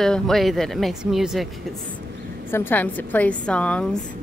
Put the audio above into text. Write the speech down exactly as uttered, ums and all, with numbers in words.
The way that it makes music is sometimes it plays songs.